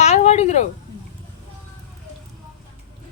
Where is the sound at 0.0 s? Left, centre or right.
Left.